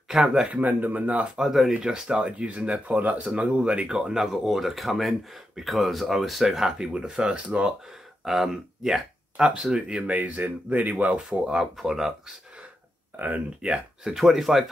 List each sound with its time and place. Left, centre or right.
0.2 s speech: centre
0.6 s speech: right
1.2 s speech: centre; by 3.0 s right
3.0 s speech: right
3.3 s speech: right
4.0 s speech: centre
6.9 s speech: centre
7.3 s speech: right
8.2 s speech: centre; by 10.0 s right
10.0 s speech: right
11.2 s speech: centre
11.6 s speech: centre
13.6 s speech: right
14.0 s speech: centre